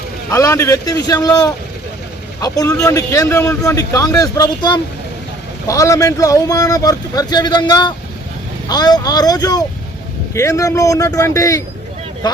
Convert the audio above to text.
అలాంటి వ్యక్తి విషయంలో అప్పుడున్నటువంటి కేంద్రంలో ఉన్నటువంటి కాంగ్రెస్ ప్రభుత్వం పార్లమెంట్లో అవమానపరిచే విధంగా ఆ రోజు కేంద్రంలో ఉన్నటువంటి.